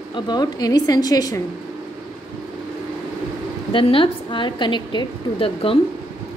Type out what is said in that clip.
About any sensation. The nerves are connected to the gum.